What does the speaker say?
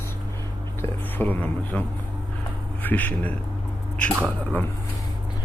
İşte fırınımızın fişini çıkaralım.